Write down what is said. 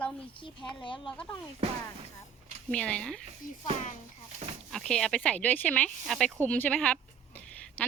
เรามีขี้แพะแล้วเราก็ต้องมีฟางครับ มีอะไรนะ มีฟางครับ โอเค เอาไปใส่ด้วยใช่ไหม เอาไปคุมใช่ไหมครับ งั้น